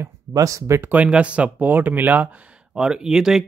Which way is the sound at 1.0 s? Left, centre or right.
Right.